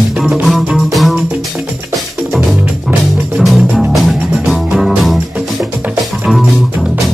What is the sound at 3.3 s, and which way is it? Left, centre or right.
Music, centre.